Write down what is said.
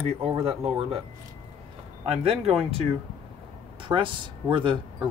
Be over that lower lip. I'm then going to press where the